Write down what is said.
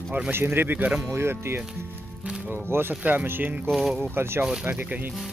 और मशीनरी भी गर्म हुई होती है, तो हो सकता है मशीन को खदशा होता है कि कहीं।